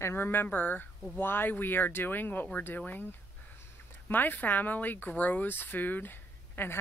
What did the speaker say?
And remember why we are doing what we're doing. My family grows food and